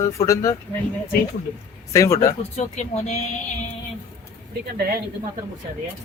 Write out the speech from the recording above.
Food എന്താ? Same food. Same ഫുഡാ? കുടിച്ചു നോക്കിയ മോനെ, കുടിക്കണ്ടേ? ഇത് മാത്രം കുടിച്ചാൽ മതിയേ.